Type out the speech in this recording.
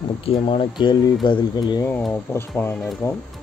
முக்கியமான கேள்வி பதில்களையும் போஸ்ட் பண்ணலான்னு இருக்கோம்.